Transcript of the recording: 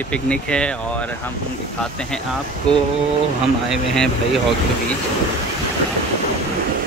Picnic है और हम दिखाते हैं आपको। हम आए हुए हैं भाई हॉक बीच।